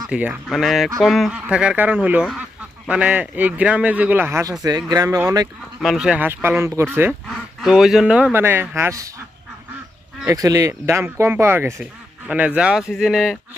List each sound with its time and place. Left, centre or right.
0.1 s speech: centre
0.4 s speech: centre
1.3 s a man's voice: centre
4.9 s speech: right
5.8 s speech: centre
6.1 s a man's voice: right
6.6 s speech: right
7.3 s speech: centre
8.3 s speech: right
8.7 s speech: right
10.2 s speech: right
10.8 s speech: right
12.3 s speech: centre